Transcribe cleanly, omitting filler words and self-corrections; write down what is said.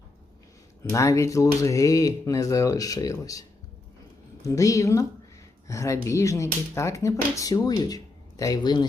Навіть лузги не залишилось. Дивно, грабіжники так не працюють, та й ви не.